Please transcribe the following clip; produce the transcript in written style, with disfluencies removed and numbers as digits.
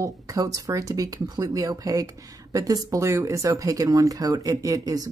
Coats for it to be completely opaque, but this blue is opaque in one coat and it is